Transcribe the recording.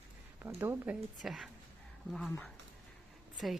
Подобається вам цей